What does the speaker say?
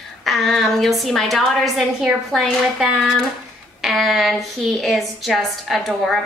You'll see my daughter's in here playing with them, and he is just adorable.